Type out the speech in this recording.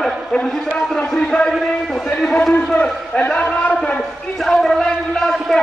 Want we zien erachter nog 395, Danny van Doesburg. En daar gaat het om. Iets andere lijn in de laatste bocht.